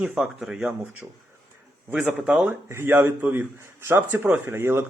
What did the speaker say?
Фактори я мовчу. Ви запитали, я відповів. В шапці профіля є.